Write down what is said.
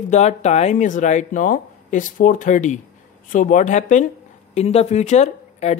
The time is right now is 4:30. So what happened in the future? At